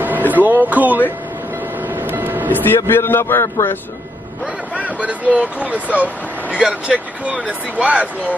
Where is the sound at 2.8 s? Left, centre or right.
Left.